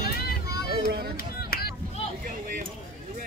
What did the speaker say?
Go, runner. Here you go, Liam.